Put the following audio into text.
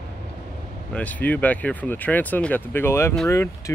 Nice view back here from the transom. Got the big old Evinrude,